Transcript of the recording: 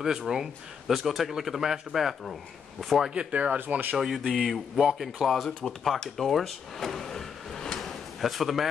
This room. Let's go take a look at the master bathroom. Before I get there, I just want to show you the walk-in closets with the pocket doors. That's for the